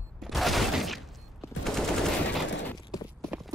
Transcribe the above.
(no speech)